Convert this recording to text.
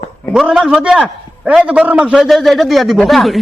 গরুর মাংস দিয়া, এই যে গরুর মাংস, এই যে এটা দিয়া দিব।